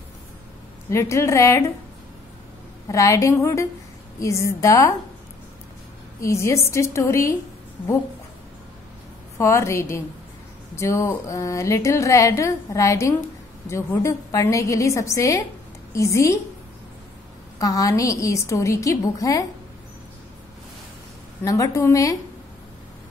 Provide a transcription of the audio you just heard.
Little Red Riding Hood is the easiest story book for reading. जो little red riding जो hood पढ़ने के लिए सबसे इजी कहानी स्टोरी की बुक है। नंबर 2 में।